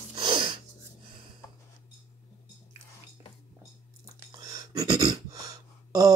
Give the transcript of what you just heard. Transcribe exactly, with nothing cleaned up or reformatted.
Uh.